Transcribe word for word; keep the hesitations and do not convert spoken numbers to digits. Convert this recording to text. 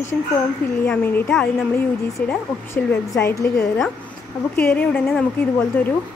Form fill ചെയ്യാൻ വേണ്ടിയിട്ട് ആദ്യം നമ്മൾ യു ജി സിയുടെ ഒഫീഷ്യൽ വെബ്സൈറ്റിൽ കയറുക. അപ്പോൾ കയറിയ ഉടനെ നമുക്ക് ഇതുപോലത്തെ ഒരു